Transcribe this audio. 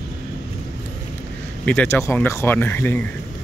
ມີແຕ່ເຈົ້າຂອງນະຄອນນີ້.